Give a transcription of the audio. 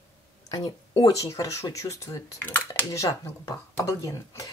Они очень хорошо чувствуют, лежат на губах. Обалденно.